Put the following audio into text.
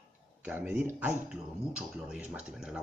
Que al medir hay cloro, mucho cloro, y es más, te vendrá la